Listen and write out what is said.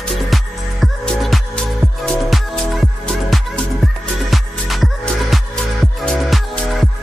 (no speech)